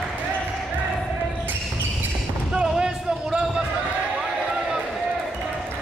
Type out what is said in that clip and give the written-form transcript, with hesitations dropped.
だから親父がもらうわけだから悪くなるわけですよ。